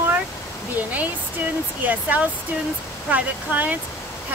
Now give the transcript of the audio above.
VNA students, ESL students, private clients.